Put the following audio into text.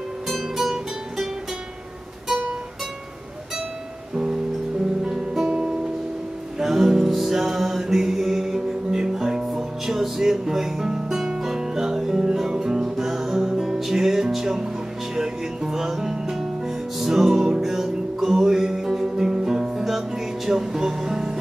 Nàng ra đi tìm hạnh phúc cho riêng mình, còn lại lòng ta chết trong khung trời yên vắng. Sầu đơn côi tình buồn khắc ghi trong hồn.